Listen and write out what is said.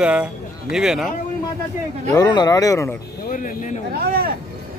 నీవేనా? ఎవరున్నారు? ఆడెవరున్నారు?